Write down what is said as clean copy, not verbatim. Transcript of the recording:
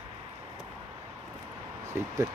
Sitten.